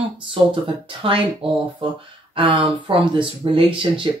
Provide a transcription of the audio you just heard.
Sort of a time off from this relationship.